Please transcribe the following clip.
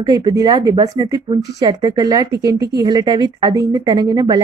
ඉපදිලා දෙබස් නැති පුංචි චරිත කරලා ටිකෙන් ටික ඉහළට ඇවිත් අද ඉන්න තැන ගැන.